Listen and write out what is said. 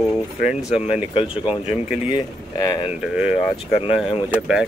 तो फ्रेंड्स, अब मैं निकल चुका हूँ जिम के लिए एंड आज करना है मुझे बैक।